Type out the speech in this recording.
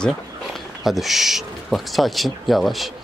Hadi şşt, bak sakin, yavaş.